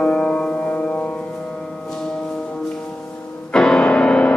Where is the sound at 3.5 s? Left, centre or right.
Centre.